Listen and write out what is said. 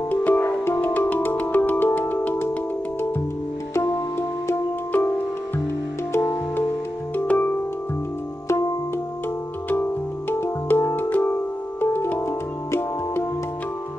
(no speech)